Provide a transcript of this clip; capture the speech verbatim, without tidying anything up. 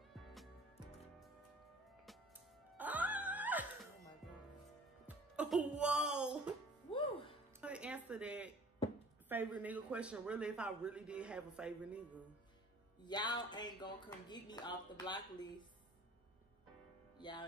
Ah! Oh my God. Whoa. Woo. I answer that favorite nigga question really if I really did have a favorite nigga. Y'all ain't gonna come get me off the block list. Y'all.